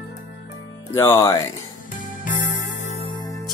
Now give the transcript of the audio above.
Rồi.